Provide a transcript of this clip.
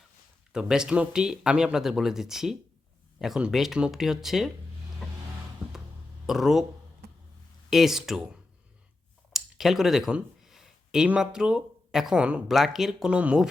তো বেস্ট মুভটি আমি আপনাদের বলে দিচ্ছি। এখন বেস্ট মুভটি হচ্ছে রোক H2। খেয়াল করে দেখুন, এইমাত্র এখন ব্ল্যাকের কোনো মুভ।